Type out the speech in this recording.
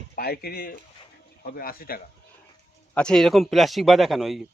পাইকারি হবে 80 টাকা। আচ্ছা, এরকম প্লাস্টিক বাঁধা কেন? এই?